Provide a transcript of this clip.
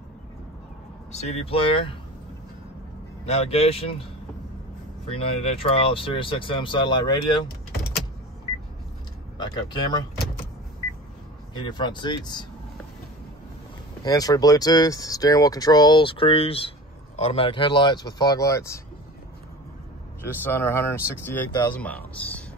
CD player, navigation, free 90-day trial of Sirius XM satellite radio, backup camera, heated front seats, hands-free Bluetooth, steering wheel controls, cruise, automatic headlights with fog lights. Just under 168,000 miles.